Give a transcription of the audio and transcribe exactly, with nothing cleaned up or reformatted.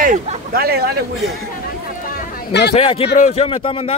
Dale, dale, William. No sé, aquí producción me está mandando.